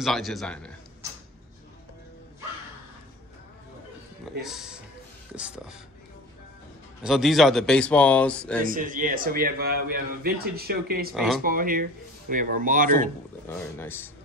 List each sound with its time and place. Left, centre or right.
0.0 s speech: centre
4.4 s speech: centre
7.0 s speech: centre
8.6 s a man's voice: right
11.1 s speech: centre
11.4 s a man's voice: right
13.5 s speech: centre